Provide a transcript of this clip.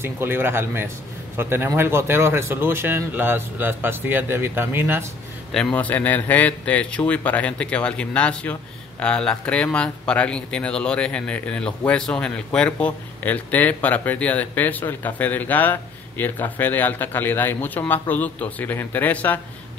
5 libras al mes. So, tenemos el gotero Resolution, las pastillas de vitaminas, tenemos Energy de Chewy para gente que va al gimnasio, las cremas para alguien que tiene dolores en los huesos, en el cuerpo, el té para pérdida de peso, el café delgada y el café de alta calidad y muchos más productos. Si les interesa,